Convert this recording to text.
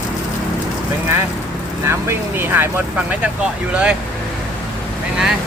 เป็นไง น้ำวิ่งหนีหายหมดฝั่งนั้นยังเกาะอยู่เลย เป็นไง